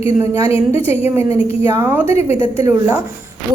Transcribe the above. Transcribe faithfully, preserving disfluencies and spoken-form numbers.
ഞാൻ എന്തു ചെയ്യുമെന്ന് എനിക്ക് യാതൊരു വിധത്തിലുള്ള.